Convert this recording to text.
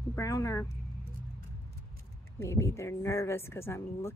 Browner. Maybe they're nervous because I'm looking.